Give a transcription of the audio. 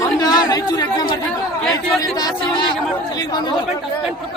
Raichur exam ಬರ್ದಿದ್ದು, ರಾಯಚೂರಿಂದ ಇಲ್ಲಿಗೆ ಬಂದು.